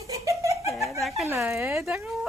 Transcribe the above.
দেখো না, এ দেখো।